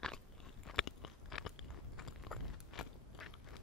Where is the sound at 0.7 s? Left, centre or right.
Left.